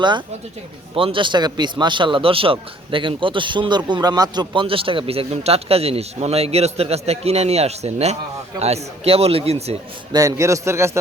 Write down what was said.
50 টাকা পিস। মাশাআল্লাহ। দর্শক দেখেন কত সুন্দর কুমড়া, মাত্র 50 টাকা পিস, একদম টাটকা জিনিস। মনে হয় গেরস্তের কাছ থেকে কিনে নিয়ে আসছেন না? আজ কেবল কিনছে। দেখেন গেরস্তের কাছ থেকে।